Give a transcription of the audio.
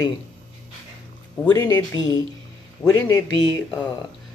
Wouldn't it be